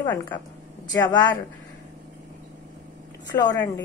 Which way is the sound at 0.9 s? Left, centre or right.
Centre.